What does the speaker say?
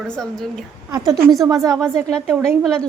समजून घ्या. आता तुम्ही जो माझा आवाज ऐकला तेवढाही मला.